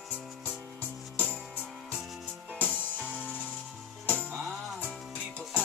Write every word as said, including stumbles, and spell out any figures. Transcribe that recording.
Ah, people.